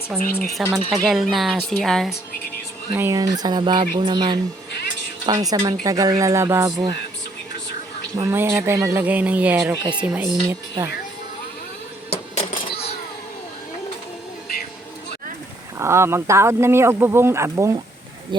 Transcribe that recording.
Pang samantagal na CR. Ngayon sa lababo naman. Pang samantagal na lababo. Mamaya na tayo maglagay ng yero kasi mainit pa. Ah, magtaod na mi og bubong abong.